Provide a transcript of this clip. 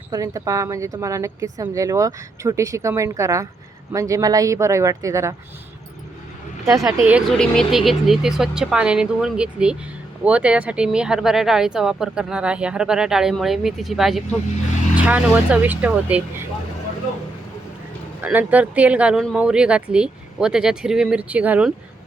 पर्यंत पहा, म्हणजे तुम्हाला नक्कीच समजेल व छोटीशी कमेंट करा, म्हणजे मलाही बरं वाटते जरा. त्यासाठी एक जुडी मेथी घेतली, ती स्वच्छ पाण्याने धुवून घेतली व त्याच्यासाठी मी हरभरा डाळीचा वापर करणार आहे. हरभरा डाळीमुळे मेथीची भाजी खूप छान व चविष्ट होते. नंतर तेल घालून मोहरी घातली व त्याच्यात हिरवी मिरची घालून.